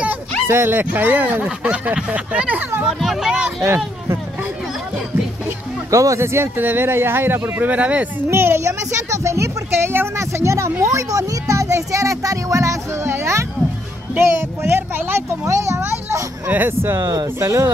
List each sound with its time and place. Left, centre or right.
0.5 s speech: right
2.9 s speech: centre
3.6 s speech: right
5.9 s speech: right
8.3 s speech: right
15.4 s speech: right
16.5 s speech: right
17.0 s speech: right
17.4 s speech: right